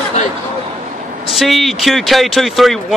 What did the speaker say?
CQK231.